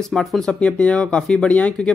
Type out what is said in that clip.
Smartphones अपनी अपनी जगह काफ़ी बढ़िया हैं, क्योंकि।